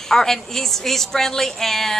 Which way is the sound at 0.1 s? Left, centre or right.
Centre.